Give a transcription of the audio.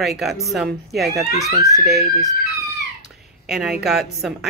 I got some, yeah, I got these ones today. And I got some.